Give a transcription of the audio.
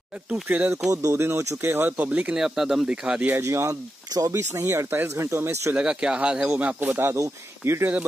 Two trailer को 2 दिन हो चुके हैं और पब्लिक ने अपना दम दिखा दिया है। जी हाँ, 24 नहीं 48 घंटों में इस ट्रेलर का क्या हाल है वो मैं आपको बता दूं। ये ट्रेलर।